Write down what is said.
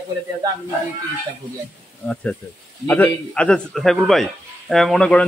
করে দেওয়া যায়, আমি নিজেই চিকিৎসা করি আর কি। আচ্ছা আচ্ছা আচ্ছা আচ্ছা সাইফুল ভাই, মনে করেন।